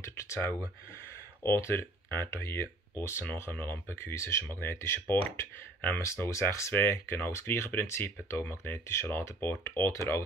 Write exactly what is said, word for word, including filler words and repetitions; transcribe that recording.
Zelle. Oder er hier aussen noch einem Lampengehäuse ist ein magnetischer Port. M S null sechs W, genau das gleiche Prinzip, hat auch einen magnetischen Ladeport oder.